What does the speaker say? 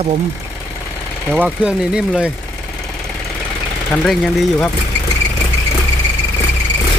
ผม แต่ว่าเครื่องนี่นิ่มเลย คันเร่งยังดีอยู่ครับ